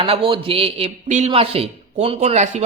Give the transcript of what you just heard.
জানাবো যে এপ্রিল মাসে কোন কোন রাশি।